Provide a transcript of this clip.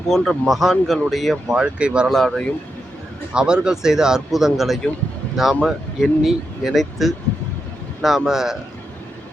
போன்ற மகான்களுடைய வாழ்க்கை வரலாறையும் அவர்கள் செய்த அற்புதங்களையும் நாம் எண்ணி நினைத்து நாம்.